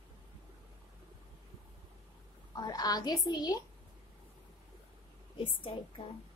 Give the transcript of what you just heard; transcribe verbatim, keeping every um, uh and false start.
और आगे से ये इस टाइप का है।